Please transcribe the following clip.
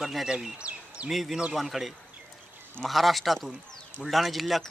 करण्यात यावी. मी विनोद वानखडे, महाराष्ट्रातून बुलढाणा जिल्हा.